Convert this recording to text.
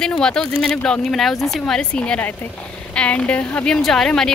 दिन हुआ था उस दिन मैंने ब्लॉग नहीं बनाया, उस दिन सिर्फ हमारे सीनियर आए थे। एंड अभी हम जा रहे हैं, हमारी।